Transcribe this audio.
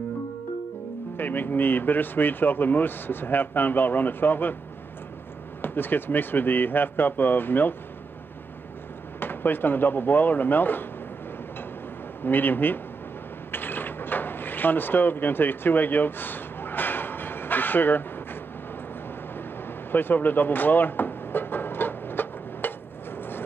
Okay, making the bittersweet chocolate mousse. It's a half pound Valrhona chocolate. This gets mixed with the half cup of milk. Placed on the double boiler to melt. Medium heat. On the stove, you're going to take 2 egg yolks, the sugar, place over the double boiler.